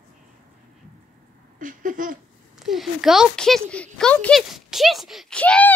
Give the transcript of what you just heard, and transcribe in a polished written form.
Go kiss, go kiss, kiss, kiss!